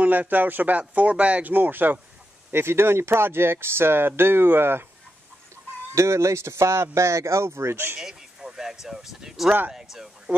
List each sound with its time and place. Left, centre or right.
0.0 s speech: right
2.5 s speech: right
5.9 s speech: right
8.0 s a sound: centre
8.8 s speech: centre